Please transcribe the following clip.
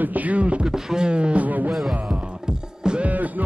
The Jews control the weather. There's no